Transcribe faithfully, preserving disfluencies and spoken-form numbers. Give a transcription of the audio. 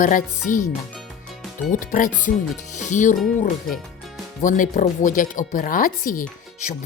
Операційна. Тут працюють хірурги. Вони проводять операції, щоб